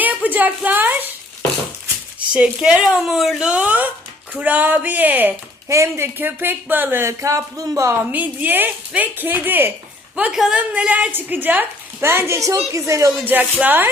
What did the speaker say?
Yapacaklar? Şeker hamurlu kurabiye. Hem de köpek balığı, kaplumbağa, midye ve kedi. Bakalım neler çıkacak. Bence çok güzel olacaklar.